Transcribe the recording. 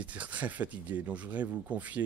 J'étais très fatigué, donc je voudrais vous confier.